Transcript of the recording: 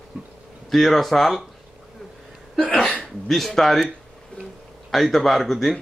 13 साल 20 तारिक आइतबारको दिन।